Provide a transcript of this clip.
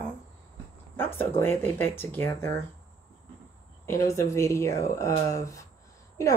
I'm so glad they back together. And it was a video of, you know,